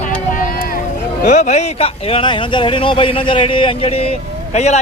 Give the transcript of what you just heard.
ಏ ಭೈ ಕಾ ಏ ಅಣ್ಣ, ಇನ್ನೊಂದ್ ಜರ ಹಿಡಿ ನೋ ಭೈ, ಇನ್ನೊಂದ್ ಜರ ಹಿಡಿ, ಹಂಗೆ ಹಿಡಿ ಕೈಯೆಲ್ಲ.